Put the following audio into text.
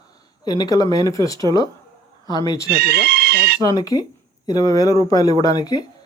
ఎన్నికల మేనిఫెస్టోలో హామీ ఇచ్చినట్లుగా సంవత్సరానికి 20,000 రూపాయలు ఇవ్వడానికి.